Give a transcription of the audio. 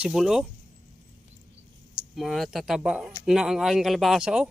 Sibol oh. Matataba na ang aking kalabasa oh.